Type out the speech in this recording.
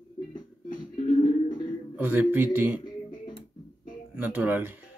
Of the PT naturally.